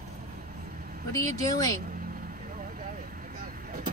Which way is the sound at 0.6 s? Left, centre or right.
Right.